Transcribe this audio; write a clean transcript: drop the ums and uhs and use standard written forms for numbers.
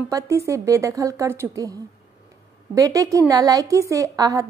संपत्ति से बेदखल कर चुके हैं। बेटे की नालायकी से आहत।